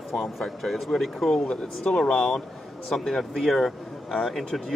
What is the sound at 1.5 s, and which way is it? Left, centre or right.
Speech, left.